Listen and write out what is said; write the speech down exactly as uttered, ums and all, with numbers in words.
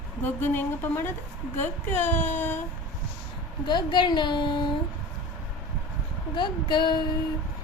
ಗೊಗ್ಗನ ಹೆಂಗಪ್ಪ ಮಾಡೋದು? ಗೊಗ್ಗ, ಗೊಗ್ಗಣ್ಣ, ಗೊಗ್ಗ.